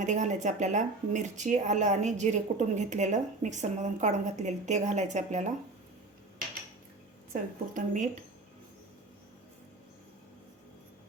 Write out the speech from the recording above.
घालायचं आपल्याला मिरची, आलं आणि जिरे कुटून घेतलेलं, मिक्सरमधून काढून घातलेलं ते घालायचं आपल्याला. चवीपुरतं मीठ.